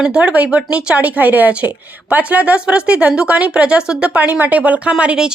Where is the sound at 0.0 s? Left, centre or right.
Centre.